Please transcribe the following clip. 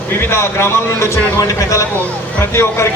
వివిధ గ్రామాల నుండి వచ్చినటువంటి పెద్దలకు ప్రతి ఒక్కరికి.